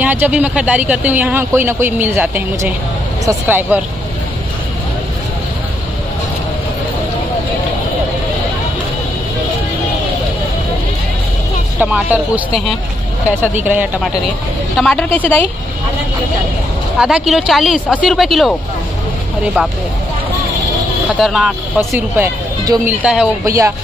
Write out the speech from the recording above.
यहाँ जब भी मैं खरीदारी करती हूँ यहाँ कोई ना कोई मिल जाते हैं मुझे सब्सक्राइबर। टमाटर पूछते हैं कैसा दिख रहा है टमाटर। ये टमाटर कैसे दाई? आधा किलो 40, 80 रुपये किलो। अरे बाप रे, खतरनाक, 80 रुपये जो मिलता है वो भैया।